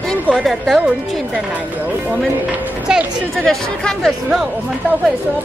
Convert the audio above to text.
英国的德文郡的奶油。我们在吃这个司康的时候，我们都会说。